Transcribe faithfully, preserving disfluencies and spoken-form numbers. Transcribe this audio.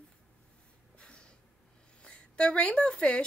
The rainbow fish.